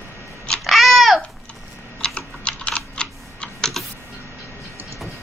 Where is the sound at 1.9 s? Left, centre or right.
Centre.